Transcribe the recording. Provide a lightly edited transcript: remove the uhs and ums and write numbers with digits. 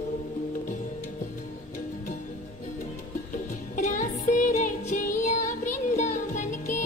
रास रचैया वृंदावन के।